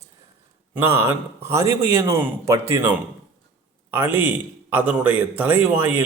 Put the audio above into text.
நான் அறிவு எனும் பட்டினம் அலி அதனுடைய தலைவாயில்.